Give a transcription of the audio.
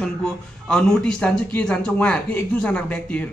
को नोटिस जान्छ, के जान्छ, उहाँहरूकै एक दुईजनाको व्यक्तिहरू।